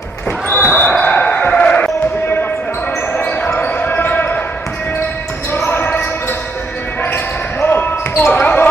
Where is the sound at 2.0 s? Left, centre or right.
Left.